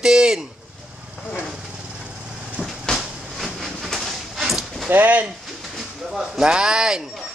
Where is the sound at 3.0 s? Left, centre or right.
Centre.